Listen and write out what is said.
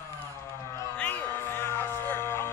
Damn, man, I swear.